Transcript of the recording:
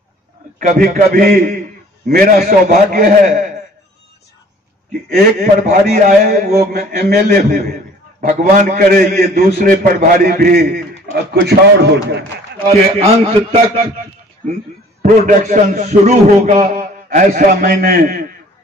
कभी कभी मेरा सौभाग्य है कि एक प्रभारी आए, वो एमएलए हुए, भगवान करे ये दूसरे प्रभारी भी कुछ और हो जाए कि अंत तक प्रोडक्शन शुरू होगा, ऐसा मैंने।